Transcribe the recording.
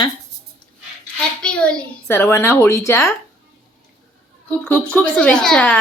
Happy Holy. सर्वांना होळीच्या खूप खूप शुभेच्छा.